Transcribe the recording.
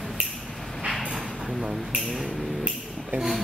Nhưng mà em thấy em.